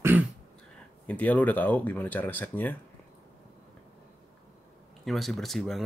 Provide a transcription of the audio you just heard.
Intinya lo udah tahu gimana cara setnya. Ini masih bersih banget.